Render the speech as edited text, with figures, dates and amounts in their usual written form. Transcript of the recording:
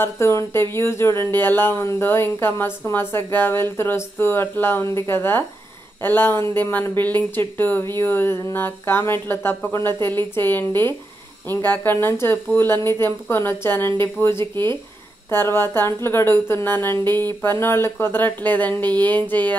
మారుతూ ఉంటే వ్యూ చూడండి ఎలా ఉందో, ఇంకా మసక మసకగా వెలుతురు వస్తూ అట్లా ఉంది కదా. ఎలా ఉంది మన బిల్డింగ్ చుట్టూ వ్యూ నాకు కామెంట్లో తప్పకుండా తెలియచేయండి. ఇంకా అక్కడి నుంచి పూలన్నీ తెంపుకొని వచ్చానండి పూజకి. తర్వాత అంట్లు కడుగుతున్నానండి. ఈ పని వాళ్ళు కుదరట్లేదండి, ఏం చేయాలి.